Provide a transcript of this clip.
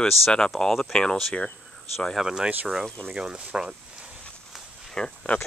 Is set up all the panels here, so I have a nice row. Let me go in the front here. Okay.